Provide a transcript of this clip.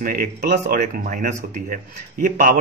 में एक प्लस और एक माइनस होती है। ये पावर।